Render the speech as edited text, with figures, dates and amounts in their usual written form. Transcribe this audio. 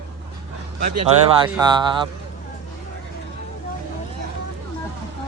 ไปเปลี่ยน บ๊ายบายครับ